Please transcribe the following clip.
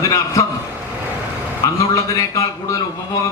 അതിനർത്ഥം അന്നുള്ളതിനേക്കാൾ കൂടുതൽ ഉപഭോഗം.